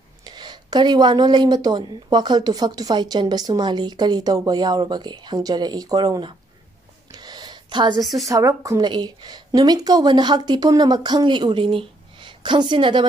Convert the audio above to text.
ꯀꯔꯤ ꯋꯥꯅꯣ ꯂꯩꯃꯇꯣꯟ? ꯋꯥꯈꯜ ꯇꯨꯐꯛ ꯇꯨꯐꯥꯏ ꯆꯟꯕꯁꯨ ꯃꯥꯜꯂꯤ, ꯀꯔꯤ ꯇꯧꯕ ꯌꯥꯎꯔꯕꯒꯦ? ꯍꯪꯖꯔꯛꯏ ꯀꯣꯔꯧꯅ꯫ ꯊꯥꯖꯁꯨ ꯁꯥꯎꯔꯞ ꯈꯨꯝꯂꯛꯏ, ꯅꯨꯃꯤꯠ ꯀꯧꯕ ꯅꯍꯥꯛꯇꯤ ꯄꯨꯝꯅꯃꯛ ꯈꯪꯂꯤ ꯎꯔꯤꯅꯤ꯫ ꯈꯪꯁꯤꯟꯅꯗꯕ꯫